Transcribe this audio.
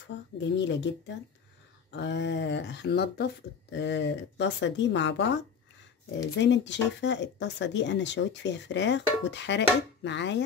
جميلة جدا. هننضف الطاسة دي مع بعض. زي ما انت شايفة الطاسة دي أنا شويت فيها فراخ واتحرقت معايا.